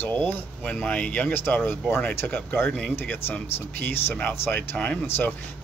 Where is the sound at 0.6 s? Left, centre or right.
Centre.